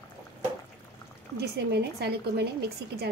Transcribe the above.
जिसे मैंने मसाले को मैंने मिक्सी के जार।